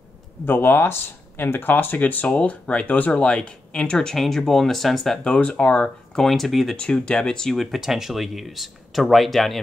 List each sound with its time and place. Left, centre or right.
0.5 s speech: left
2.3 s speech: left
4.2 s speech: centre
5.2 s speech: left
6.2 s speech: centre
6.8 s speech: left
7.5 s speech: centre